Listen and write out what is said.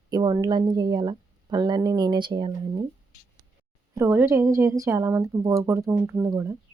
ఈ వంటలన్నీ చేయాలా, పనులన్నీ నేనే చేయాలా అని. రోజు చేసి చేసి చాలామందికి బోర్ కొడుతూ ఉంటుంది కూడా.